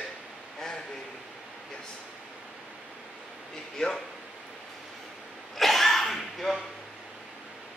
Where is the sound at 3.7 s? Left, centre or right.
Centre.